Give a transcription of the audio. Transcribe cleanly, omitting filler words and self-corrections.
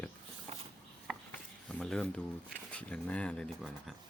เรามาเริ่มดูทีละหน้าเลยดีกว่านะครับ